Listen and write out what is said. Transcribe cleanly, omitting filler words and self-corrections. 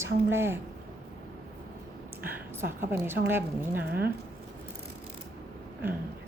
ช่องแรก สอดเข้าไปในช่องแรกแบบนี้นะ